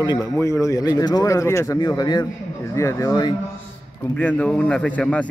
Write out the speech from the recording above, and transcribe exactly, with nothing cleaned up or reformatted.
Lima. Muy buenos días, Lino. Muy buenos días, amigo Javier. El día de hoy, cumpliendo una fecha más.